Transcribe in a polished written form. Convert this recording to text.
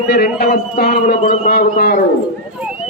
రెండవ స్థానంలో కొనసాగుతారు.